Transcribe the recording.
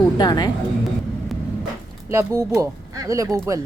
കൂട്ടാണേ. ലബൂബുവോ? അത് ലബൂബു അല്ല.